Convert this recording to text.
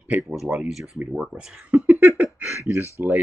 Paper was a lot easier for me to work with. You just lay